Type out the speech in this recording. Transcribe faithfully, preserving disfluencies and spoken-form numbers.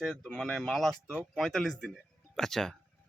মানে মাল আসতো পঁয়তাল্লিশ দিনে। আচ্ছা।